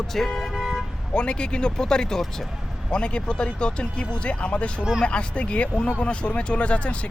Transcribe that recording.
হচ্ছে অনেকেই কিন্তু প্রতারিত হচ্ছে, অনেকেই প্রতারিত হচ্ছেন কি বুঝে আমাদের শোরুমে আসতে গিয়ে অন্য কোনো শোরুমে চলে যাচ্ছেন।